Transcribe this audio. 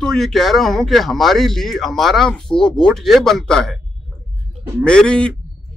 तो ये कह रहा हूं कि हमारे लिए हमारा वोट ये बनता है। मेरी।